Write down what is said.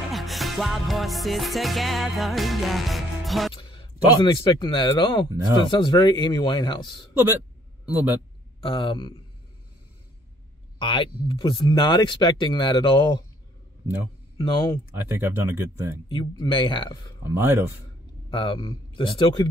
Wild horses together, yeah. Wasn't expecting that at all. No. It sounds very Amy Winehouse. A little bit. A little bit. I was not expecting that at all. No. No. I think I've done a good thing. You may have. I might have. This still could